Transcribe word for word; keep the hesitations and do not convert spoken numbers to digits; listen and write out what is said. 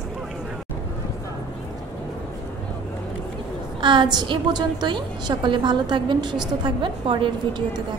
আজ এ পর্যন্তই। সকলে ভালো থাকবেন, সুস্থ থাকবেন। পরের ভিডিওতে দেখা।